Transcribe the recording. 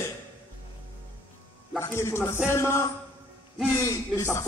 Lakini tunasema hii ni safari.